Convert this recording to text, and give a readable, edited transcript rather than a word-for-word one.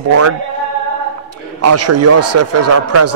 Board. Asher Yosef is our president.